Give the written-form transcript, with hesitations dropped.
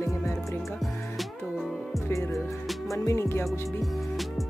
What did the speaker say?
मैं और प्रियंका, तो फिर मन भी नहीं किया कुछ भी।